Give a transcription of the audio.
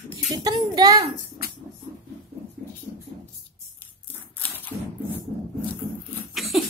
Ditendang.